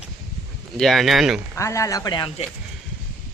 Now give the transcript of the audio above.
જ્યાં નાનું. હાલ હાલ, આપણે આમ છે.